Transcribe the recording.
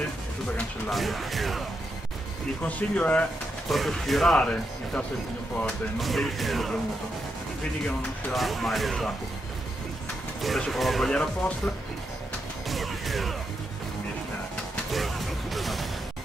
È tutto cancellabile. Il consiglio è proprio sfiorare il tasto del pugno forte, non devi tenerlo premuto. Vedi che non uscirà mai lo Shaku. Adesso provo a sbagliare apposta. Non mi esce neanche.